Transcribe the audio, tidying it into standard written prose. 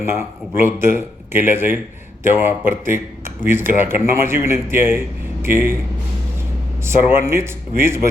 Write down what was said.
उपलब्ध केल्या जाईल. तेव्हा प्रत्येक वीज ग्राहकांना माझी विनंती आहे की सर्वांनीच वीज.